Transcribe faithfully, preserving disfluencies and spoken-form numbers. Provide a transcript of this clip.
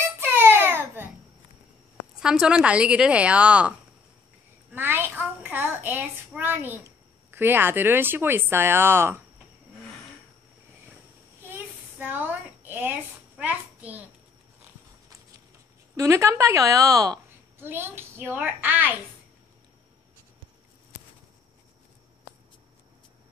YouTube. 삼촌은 달리기를 해요. My uncle is running. 그의 아들은 쉬고 있어요. His son is resting. 눈을 깜빡여요. Blink your eyes.